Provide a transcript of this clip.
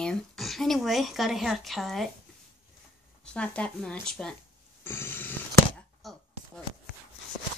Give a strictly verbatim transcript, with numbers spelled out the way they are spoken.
Anyway, got a haircut. It's not that much, but yeah. Oh, whoa.